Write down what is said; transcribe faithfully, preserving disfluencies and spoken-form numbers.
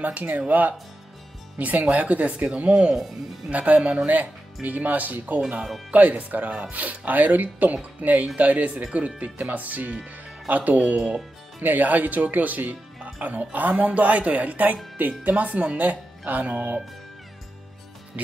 記念はにせんごひゃくですけども、中山のね右回しコーナーろっかいですから、アエロリットもね引退レースで来るって言ってますし、あとね矢作調教師、あのアーモンドアイとやりたいって言ってますもんね。あの。